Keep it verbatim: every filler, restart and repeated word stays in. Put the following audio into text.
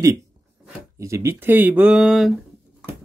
입, 이제 밑에 잎은